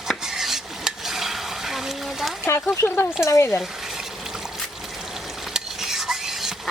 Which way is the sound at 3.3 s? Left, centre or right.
Left.